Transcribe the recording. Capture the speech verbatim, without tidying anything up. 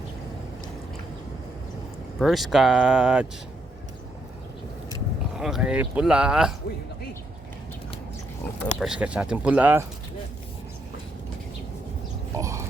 First catch. Okay, pula. Uy, laki. Ito, first catch natin pula. Oh.